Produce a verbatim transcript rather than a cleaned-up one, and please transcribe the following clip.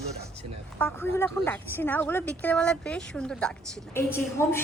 পাখিগুলো এখন ডাকছে না, ওগুলো বিকেলবেলা বেশ সুন্দর ডাকছিল। এই যে হোম।